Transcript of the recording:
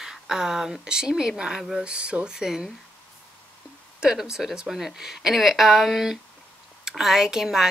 She made my eyebrows so thin that I'm so disappointed. Anyway, I came back.